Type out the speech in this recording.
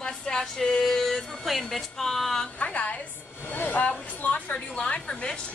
Mustaches. We're playing Mitch Pong. Hi guys. We just launched our new line for Mitch.